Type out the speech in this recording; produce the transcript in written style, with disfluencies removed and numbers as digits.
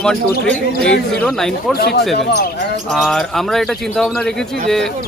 123809467। আর আমরা এটা চিন্তাভাবনা রেখেছি যে